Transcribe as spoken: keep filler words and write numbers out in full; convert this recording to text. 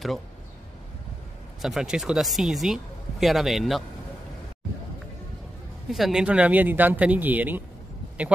San Francesco d'Assisi, qui a Ravenna. Qui siamo dentro nella via di Dante Alighieri. E qua